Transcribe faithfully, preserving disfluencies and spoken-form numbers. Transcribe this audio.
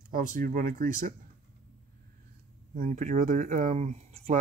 Obviously you'd want to grease it. And then you put your other um, flat.